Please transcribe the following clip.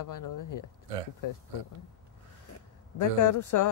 Var noget her, du skulle passe på. Ikke? Hvad gør du så?